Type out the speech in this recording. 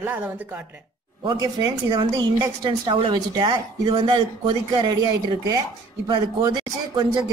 அதை வந்து காட்டுறேன். ஓகே ஃப்ரெண்ட்ஸ், இதை வந்து இண்டக்ஷன் ஸ்டவ்ல வச்சுட்டேன். இது வந்து அது கொதிக்க ரெடி ஆயிட்டு இருக்கு. இப்போ அது கொதிச்சு கொஞ்சம்.